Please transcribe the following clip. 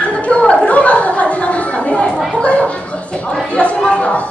今日はグローバルな感じなんですかね。他にもいらっしゃいますか？